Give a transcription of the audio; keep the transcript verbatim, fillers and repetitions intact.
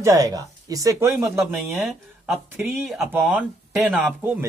जाएगा, इससे कोई मतलब नहीं है। अब three upon ten आपको मिल।